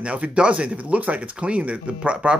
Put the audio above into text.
Now, if it doesn't, if it looks like it's clean, the property